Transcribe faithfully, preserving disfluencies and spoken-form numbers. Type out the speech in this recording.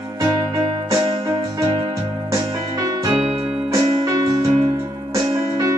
(no speech)